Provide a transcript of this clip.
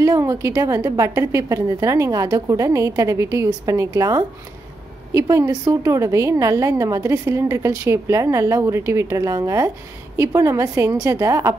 இல்லை உங்ககிட்ட வந்து பட்டர் பேப்பர் இருந்ததுன்னா நீங்கள் அதை கூட நெய் தடவிட்டு யூஸ் பண்ணிக்கலாம். இப்போ இந்த சூட்டோடவே நல்லா இந்த மாதிரி சிலிண்ட்ரிக்கல் ஷேப்பில் நல்லா உருட்டி விட்டுறலாங்க. இப்போ நம்ம செஞ்சதை.